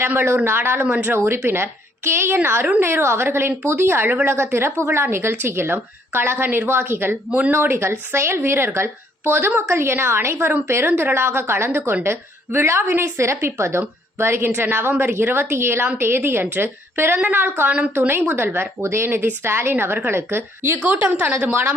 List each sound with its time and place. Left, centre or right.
0.0 s a woman's voice: right